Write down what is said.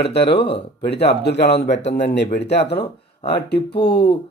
పెడతారు, పెడితే అబ్దుల్ కలాం పెట్టండి నేను పెడితే అతను ఆ టిప్పు.